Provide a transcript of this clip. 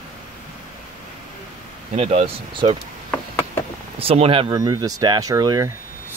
And it does. So someone had removed this dash earlier.